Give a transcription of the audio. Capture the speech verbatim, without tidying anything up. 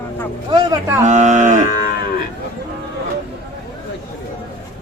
ওই বেটা।